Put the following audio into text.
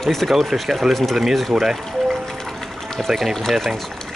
At least the goldfish get to listen to the music all day, if they can even hear things.